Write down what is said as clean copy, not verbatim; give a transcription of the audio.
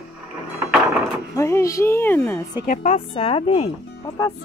Oi, Regina, você quer passar, bem? Pode passar.